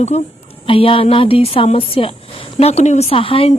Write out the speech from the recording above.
అయ్యా, నాది సమస్య, నాకు నీవు సహాయం.